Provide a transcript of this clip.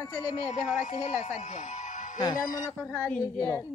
ছেলে মেয়ে বেহরাইছে হেলা সাজিয়া। এলার মনে কর।